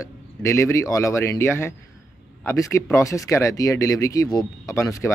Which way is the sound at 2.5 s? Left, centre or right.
Left.